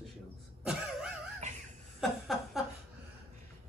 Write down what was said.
Shells.